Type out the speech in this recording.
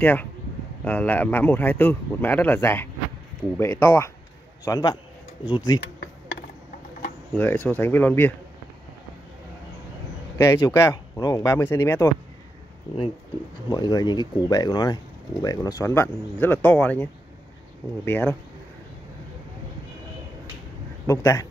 Theo là mã 124, một mã rất là già, củ bệ to, xoắn vặn, rụt rịt. Người hãy so sánh với lon bia. Cái chiều cao của nó khoảng 30 cm thôi. Mọi người nhìn cái củ bệ của nó này, củ bệ của nó xoắn vặn rất là to đấy nhé, không phải bé đâu. Bông tàn.